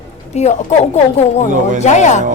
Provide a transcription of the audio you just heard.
ပြီးတော့အကုန်အကုန်အကုန်ပေါ့နော်ရိုက်ရ။